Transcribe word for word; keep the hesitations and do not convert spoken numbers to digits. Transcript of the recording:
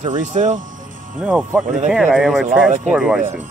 To resell? No, fuck, well, you can't. I have a transport license.